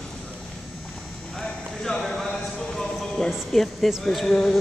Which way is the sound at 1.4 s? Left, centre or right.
Centre.